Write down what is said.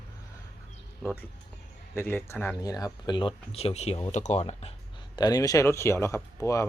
รถ เล็กๆขนาดนี้นะครับ เป็นรถเขียวๆแต่ก่อนอะ แต่อันนี้ไม่ใช่รถเขียวแล้วครับ เพราะว่า